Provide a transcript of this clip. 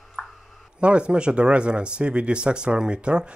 Now let's measure the resonance with this accelerometer.